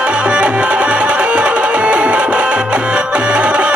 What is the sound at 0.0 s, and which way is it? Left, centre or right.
Music, right.